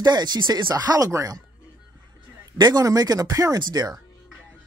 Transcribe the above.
That? She said, it's a hologram. They're going to make an appearance there.